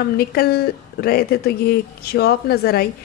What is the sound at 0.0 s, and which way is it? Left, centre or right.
Speech, left.